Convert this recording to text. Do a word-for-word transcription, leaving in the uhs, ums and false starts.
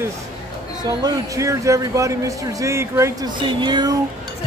Salute, cheers everybody. Mister Z, great to see you.